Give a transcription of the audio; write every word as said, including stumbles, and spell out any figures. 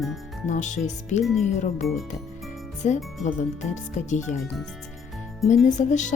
Нашої спільної роботи. Це волонтерська діяльність. Ми не залишаємо.